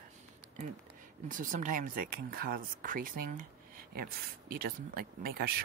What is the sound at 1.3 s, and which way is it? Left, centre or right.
Speech, right.